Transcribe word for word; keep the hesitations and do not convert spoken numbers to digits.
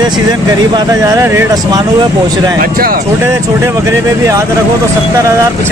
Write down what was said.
Season करीब आता जा रहा है, रेट आसमानों में पहुंच रहे हैं। अच्छा। छोटे से छोटे बकरे पे भी हाथ रखो तो सत्तर हजार।